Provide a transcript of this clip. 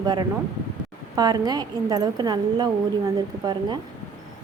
வரணும். பாருங்கள், இந்த அளவுக்கு நல்லா ஊறி வந்திருக்கு பாருங்கள்.